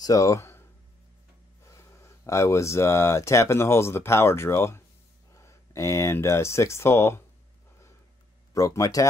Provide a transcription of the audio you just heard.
So I was tapping the holes of the power drill, and sixth hole broke my tap.